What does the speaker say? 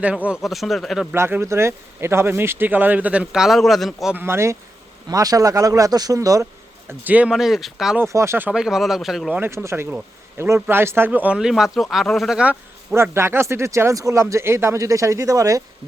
দেখেন কত সুন্দর, এটা ব্ল্যাকের ভিতরে, এটা হবে মিষ্টি কালারের ভিতরে। দেন কালারগুলো দেন মানে মাশাআল্লাহ, কালারগুলো এত সুন্দর যে মানে কালো ফর্সা সবাইকে ভালো লাগবে শাড়িগুলো, অনেক সুন্দর শাড়িগুলো। এগুলোর প্রাইস থাকবে অনলি মাত্র 1800 টাকা। পুরো ঢাকা সিটি চ্যালেঞ্জ করলাম যে এই দামে যদি এই শাড়ি দিতে পারে।